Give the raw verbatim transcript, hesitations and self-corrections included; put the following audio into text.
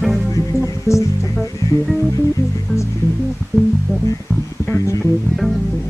(no speech)